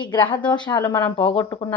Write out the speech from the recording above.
ఈ గ్రహ దోషాలు మనం పోగొట్టుకున్న.